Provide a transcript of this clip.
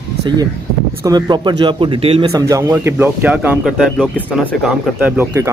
सही है। इसको मैं प्रॉपर जो आपको डिटेल में समझाऊंगा कि ब्लॉक क्या काम करता है, ब्लॉक किस तरह से काम करता है, ब्लॉक के।